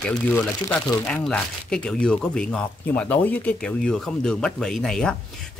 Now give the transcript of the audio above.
Kẹo dừa là chúng ta thường ăn là cái kẹo dừa có vị ngọt, nhưng mà đối với cái kẹo dừa không đường Bách Vị này á.